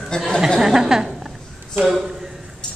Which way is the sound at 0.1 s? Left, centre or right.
Centre.